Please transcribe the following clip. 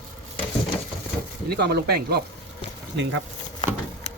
ทีนี้ก็เอามาลงแป้งอีกรอบ หนึ่งครับ